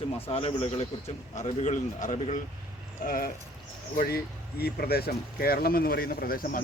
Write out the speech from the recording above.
മസാല വിളകളെക്കുറിച്ചും അറബികൾ വഴി ഈ പ്രദേശം, കേരളം എന്ന് പറയുന്ന പ്രദേശം.